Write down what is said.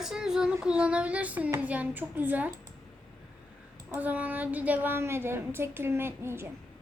Onu kullanabilirsiniz yani, çok güzel. O zaman hadi devam edelim. Tek kelime etmeyeceğim.